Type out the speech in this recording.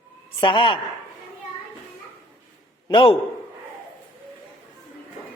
6, 9.